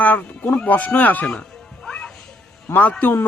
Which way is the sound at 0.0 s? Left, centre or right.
Left.